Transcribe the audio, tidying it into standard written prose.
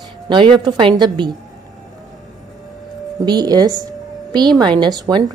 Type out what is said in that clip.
Now you have to find the B. B is P minus 1.